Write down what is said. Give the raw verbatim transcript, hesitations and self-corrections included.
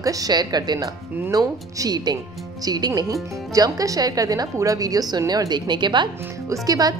Share कर देना, no cheating, cheating नहीं, जम कर शेयर कर देना पूरा वीडियो सुनने और देखने के बाद। उसके बाद।